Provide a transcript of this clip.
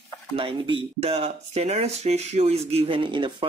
9b. The slenderness ratio is given in the